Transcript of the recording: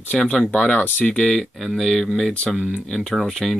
Samsung bought out Seagate and they made some internal changes.